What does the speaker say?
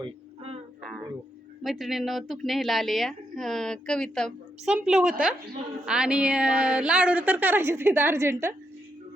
मैत्रिणींनो, तूप न्यायला आले या. कविता संपलं होतं आणि लाडू तर करायचे होते अर्जंट.